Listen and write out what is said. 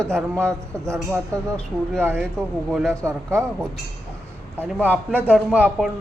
धर्माचा जो सूर्य आहे तो उगवल्यासारखा होतो. आणि मग आपला धर्म आपण.